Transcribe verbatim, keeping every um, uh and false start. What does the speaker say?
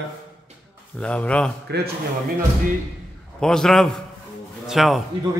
Dobro. Krečenje laminat i... Pozdrav. Ćao. I do